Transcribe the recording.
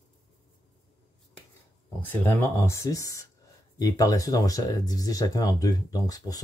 Donc, c'est vraiment en 6. Et par la suite, on va diviser chacun en deux. Donc, c'est pour ça.